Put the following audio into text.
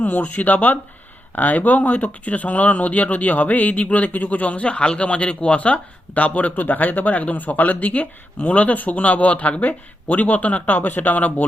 মুর্শিদাবাদ এবং হয়তো কিছুটা সংলগ্ন নদিয়া টদিয়া হবে। এই দিকগুলোতে কিছু কিছু অংশে হালকা মাঝারি কুয়াশা দাপট একটু দেখা যেতে পারে একদম সকালের দিকে। মূলত শুকনো আবহাওয়া থাকবে, পরিবর্তন একটা হবে সেটা আমরা।